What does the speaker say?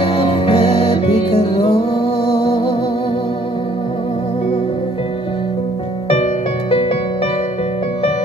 Καφέ πικρό.